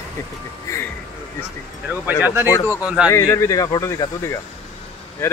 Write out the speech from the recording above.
तेरे को पहचानता नहीं तू कौन सा आदमी? इधर भी दिखा, फोटो दिखा, तू दिखा।